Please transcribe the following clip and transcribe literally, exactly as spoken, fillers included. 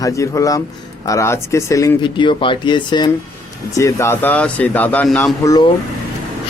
হাজির হলাম। আর আজকে সেলিং ভিডিও পাঠিয়েছেন যে দাদা, সেই দাদার নাম হলো।